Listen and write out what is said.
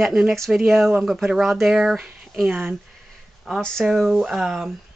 That in the next video, I'm going to put a rod there, and also